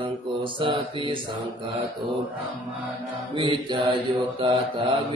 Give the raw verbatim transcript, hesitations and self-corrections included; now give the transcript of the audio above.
โกสติสังกาโต วิจโยตตา